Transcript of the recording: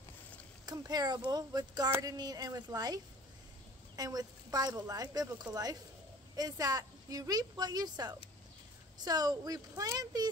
Comparable with gardening and with life and with Bible life, biblical life, is that you reap what you sow. So we plant these